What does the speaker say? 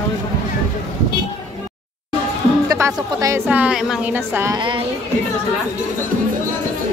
Ito, pasok po tayo sa Mang Inasal. Dito ba sila?